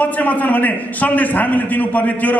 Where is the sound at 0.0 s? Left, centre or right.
Left.